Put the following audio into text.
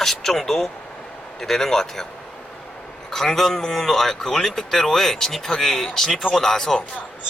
40 정도 내는 것 같아요. 강변북로, 아니, 그 올림픽대로에 진입하고 나서.